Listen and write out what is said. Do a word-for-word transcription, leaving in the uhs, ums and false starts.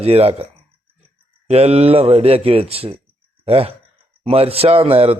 ജീരാക്ക എല്ലാം റെഡിയാക്കി വെച്ച് ഏ മരിച്ചാ നേരത്ത്.